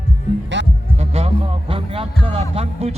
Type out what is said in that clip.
ขอขอบคุณครับสำหรับท่านผู้